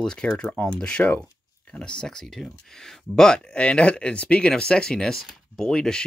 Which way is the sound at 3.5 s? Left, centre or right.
Left.